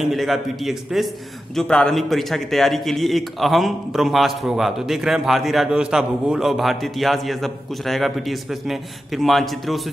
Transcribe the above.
मिलेगा PT express, जो प्रारंभिक परीक्षा की तैयारी के लिए एक अहम ब्रह्मास्त्र होगा। तो देख रहे हैं भारतीय राज्य व्यवस्था, भूगोल और भारतीय इतिहास, यह सब कुछ रहेगा पीटी एक्सप्रेस में। फिर मानचित्रों से।